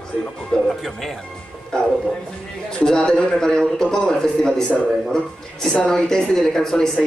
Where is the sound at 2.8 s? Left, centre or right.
Left.